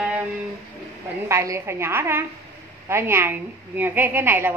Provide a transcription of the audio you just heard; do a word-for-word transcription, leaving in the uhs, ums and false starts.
Bệnh bại liệt hồi nhỏ đó, ở nhà cái cái này là.